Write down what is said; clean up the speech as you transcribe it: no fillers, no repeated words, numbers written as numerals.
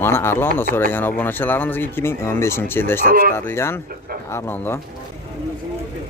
Mana Arlondo so'ragan obunachilarimizga 2015-yilda ishlab chiqarilgan Arlondo.